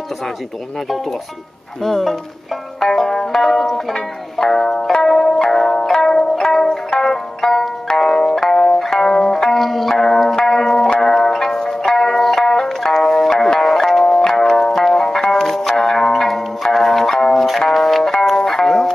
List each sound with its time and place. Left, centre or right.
1.8 s speech: centre
2.8 s banjo: centre
3.4 s music: centre